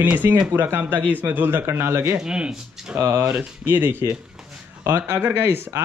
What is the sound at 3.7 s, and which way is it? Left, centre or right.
Speech, right.